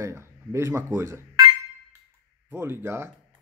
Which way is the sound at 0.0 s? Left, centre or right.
Right.